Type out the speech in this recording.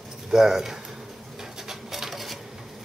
That.